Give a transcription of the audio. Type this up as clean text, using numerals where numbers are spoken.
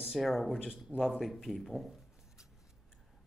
Sarah were just lovely people.